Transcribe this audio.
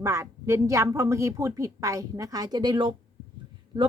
บาทเน้นย้ำเพราะเมื่อกี้พูดผิดไปนะคะ จะได้ลบ